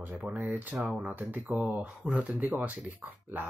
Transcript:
Se pone hecha un auténtico basilisco. La